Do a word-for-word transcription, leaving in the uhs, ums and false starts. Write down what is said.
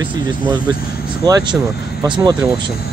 Здесь может быть складчину. Посмотрим, в общем.